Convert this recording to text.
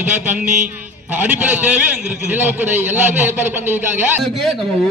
தண்ணி அடிப்படை தேவை அங்க இருக்குது. நிலவுக்குடை எல்லாமே ஏற்பாடு பண்ணிருக்காங்க. நம்ம.